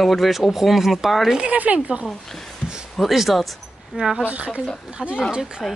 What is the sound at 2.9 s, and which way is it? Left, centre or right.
Speech, centre.